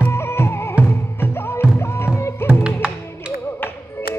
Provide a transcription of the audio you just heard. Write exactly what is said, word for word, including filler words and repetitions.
꼴꼴.